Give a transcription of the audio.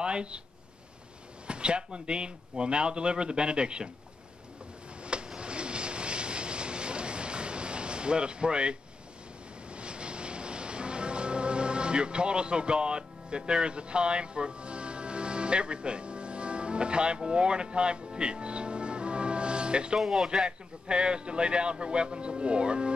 Rise. Chaplain Dean will now deliver the benediction. Let us pray. You have taught us, O God, that there is a time for everything, a time for war and a time for peace. As Stonewall Jackson prepares to lay down her weapons of war,